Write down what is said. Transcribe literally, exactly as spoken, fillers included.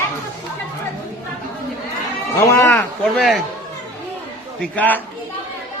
মামা পড়বে টিকা।